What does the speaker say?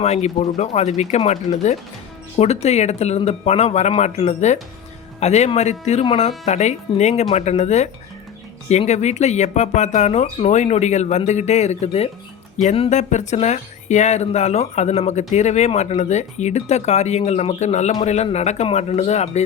வாங்கி போட்டுட்டோம், அது விற்க மாட்டேனுது. கொடுத்த இடத்துலேருந்து பணம் வர மாட்டேனுது. அதே மாதிரி திருமணம் தடை நீங்க மாட்டேனுது. எங்கள் வீட்டில் எப்போ பார்த்தாலும் நோய் நொடிகள் வந்துக்கிட்டே இருக்குது. எந்த பிரச்சனையாக இருந்தாலும் அது நமக்கு தீரவே மாட்டேனுது. எடுத்த காரியங்கள் நமக்கு நல்ல முறையில் நடக்க மாட்டேனுது. அப்படி.